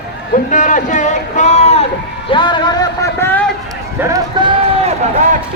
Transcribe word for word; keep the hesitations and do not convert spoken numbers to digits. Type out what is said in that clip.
सुंदर असे एक बाद चार गाड्या पाहतात लढत बघा.